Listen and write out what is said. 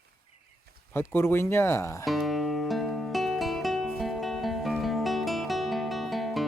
밭 고르고 있냐?